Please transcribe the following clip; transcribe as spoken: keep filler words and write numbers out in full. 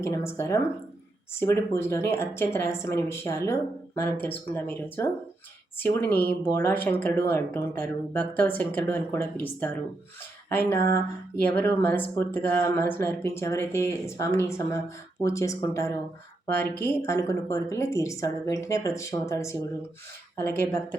నమస్కారం. శివుడి పూజలోని అత్యంత రహస్యమైన విషయాలు మనం తెలుసుకుందాం ఈరోజు. శివుడిని బోళాశంకరుడు అంటూ ఉంటారు, భక్తవ శంకరుడు అని కూడా పిలుస్తారు. ఆయన ఎవరు మనస్ఫూర్తిగా మనసును అర్పించి ఎవరైతే స్వామిని సమ పూజ చేసుకుంటారో వారికి అనుకున్న కోరికల్ని తీరుస్తాడు, వెంటనే ప్రత్యక్షమవుతాడు శివుడు. అలాగే భక్త.